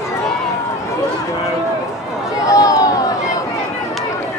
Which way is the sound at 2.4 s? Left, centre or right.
Left.